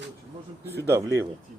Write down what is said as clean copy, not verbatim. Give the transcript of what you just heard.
Сюда, влево.